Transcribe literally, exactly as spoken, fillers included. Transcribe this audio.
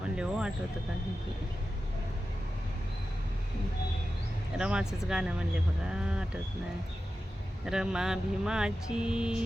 म्हणले हो, आठवतं का नाही की? रमाचंच गाणं म्हणले बघा, आठवत नाही. रमा भीमाची.